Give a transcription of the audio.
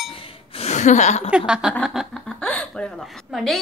これほど。まあ、レ